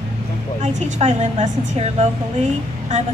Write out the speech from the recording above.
I teach violin lessons here locally. I'm a